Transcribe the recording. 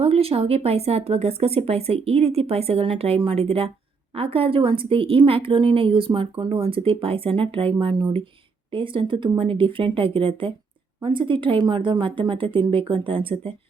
ಯಾವಾಗಲೂ ಶಾವಿಗೆ ಪಾಯಸ ಅಥವಾ ಗಸಗಸೆ ಪಾಯಸ ಈ ರೀತಿ ಪಾಯಸಗಳನ್ನ ಟ್ರೈ ಮಾಡಿದ್ದೀರಾ? ಹಾಗಾದರೆ ಒಂದ್ಸತಿ ಈ ಮ್ಯಾಕ್ರೋನಿನ ಯೂಸ್ ಮಾಡಿಕೊಂಡು ಒಂದ್ಸತಿ ಪಾಯಸನ ಟ್ರೈ ಮಾಡಿ ನೋಡಿ. ಟೇಸ್ಟ್ ಅಂತೂ ತುಂಬಾ ಡಿಫ್ರೆಂಟಾಗಿರುತ್ತೆ. ಒಂದ್ಸತಿ ಟ್ರೈ ಮಾಡಿದವ್ರು ಮತ್ತೆ ಮತ್ತೆ ತಿನ್ನಬೇಕು ಅಂತ ಅನಿಸುತ್ತೆ.